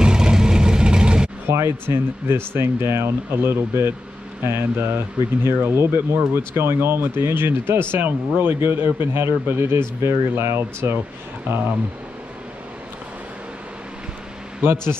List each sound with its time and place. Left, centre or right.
0.0 s vehicle: centre
1.5 s speech: right
14.6 s speech: right